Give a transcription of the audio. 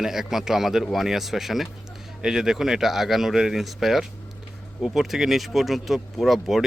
একমাত্র আমাদের one years ফ্যাশনে। এই যে দেখুন, এটা আগানুরের ইন্সপায়ার, উপর থেকে নিচ পর্যন্ত পুরো বডি।